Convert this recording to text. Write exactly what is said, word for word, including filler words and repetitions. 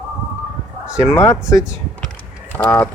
семнадцать, а